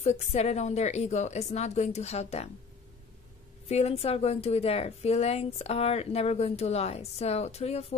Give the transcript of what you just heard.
Fixated on their ego is not going to help them. Feelings are going to be there. Feelings are never going to lie. So Three of